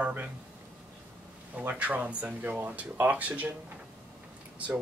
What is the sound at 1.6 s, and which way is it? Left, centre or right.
Speech, centre.